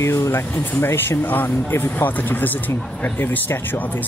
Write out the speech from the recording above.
You like information on every part that you're visiting, at every statue, obviously.